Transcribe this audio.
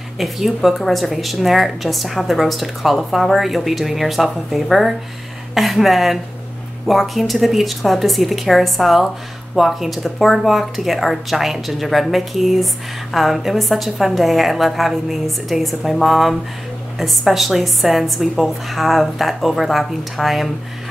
If you book a reservation there just to have the roasted cauliflower, you'll be doing yourself a favor. And then walking to the beach club to see the carousel, walking to the boardwalk to get our giant gingerbread Mickeys. It was such a fun day. I love having these days with my mom, especially since we both have that overlapping time.